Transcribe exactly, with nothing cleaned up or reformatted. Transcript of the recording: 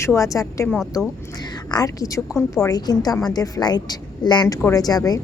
সোয়া চারটে মতো, আর কিছুক্ষণ পরেই কিন্তু আমাদের ফ্লাইট ল্যান্ড করে যাবে।